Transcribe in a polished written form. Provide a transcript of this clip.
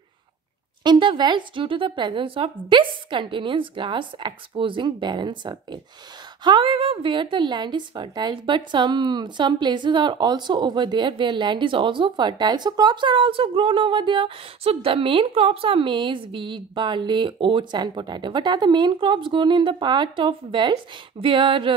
In the velds due to the presence of discontinuous grass exposing barren surface. However, where the land is fertile, but some places are also over there where land is also fertile, so crops are also grown over there. So the main crops are maize, wheat, barley, oats and potato. What are the main crops grown in the part of velds where